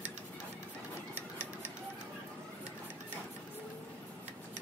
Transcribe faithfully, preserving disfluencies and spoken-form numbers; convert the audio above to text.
(no speech)